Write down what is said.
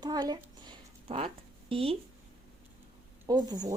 Далі, так, і обводимо.